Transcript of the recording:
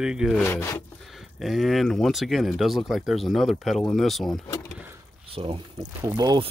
Pretty good. And once again, it does look like there's another petal in this one. So we'll pull both.